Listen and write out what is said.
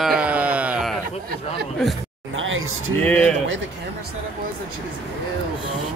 Nice, too. Yeah. Man. The way the camera setup was, that shit is ill, bro.